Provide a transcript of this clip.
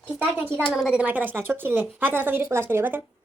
Pis derken kirli anlamında dedim arkadaşlar. Çok kirli. Her tarafa virüs bulaştırıyor bakın.